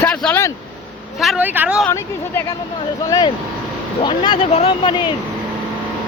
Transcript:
Sir চলেন sir, ওই আরো অনেক কিছু দেখার মতো আছে, চলেন। ঝর্ণা আছে গরম পানির।